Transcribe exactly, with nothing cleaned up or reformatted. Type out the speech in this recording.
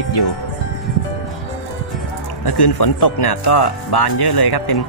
อยู่ เมื่อคืนฝนตกหนักก็บานเยอะเลยครับเต็ม